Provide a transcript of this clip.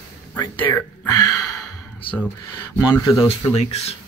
Right there. So monitor those for leaks.